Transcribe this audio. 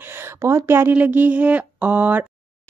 बहुत प्यारी लगी है। और।